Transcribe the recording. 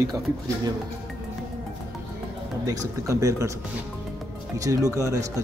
काफ़ी प्रीमियम है, आप देख सकते हैं, कंपेयर कर सकते हो। पीछे लुक आ रहा है इसका।